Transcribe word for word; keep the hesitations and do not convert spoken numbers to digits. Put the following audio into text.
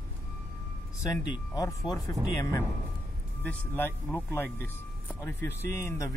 centi or four fifty millimeters. This like look like this. Or if you see in the